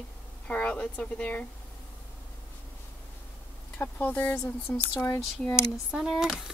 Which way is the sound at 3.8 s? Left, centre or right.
Left.